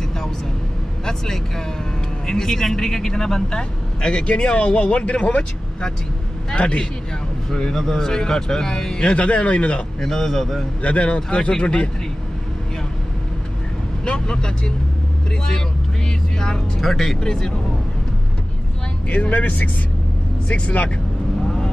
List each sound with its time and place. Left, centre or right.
1.0 s speech: centre
9.1 s speech: left
9.9 s speech: centre
10.8 s speech: left
14.0 s speech: centre
16.3 s speech: centre
16.9 s speech: centre
17.2 s speech: centre
19.0 s speech: left